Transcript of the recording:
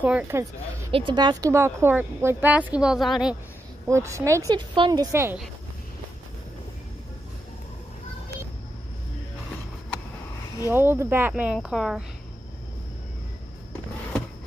Court because it's a basketball court with basketballs on it, which makes it fun to say. The old Batman car.